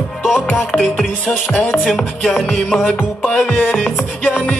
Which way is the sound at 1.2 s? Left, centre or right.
Left.